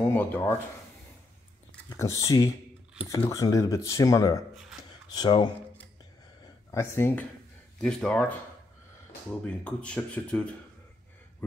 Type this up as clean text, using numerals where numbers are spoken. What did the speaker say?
Normal dart, you can see it looks a little bit similar. So I think this dart will be a good substitute.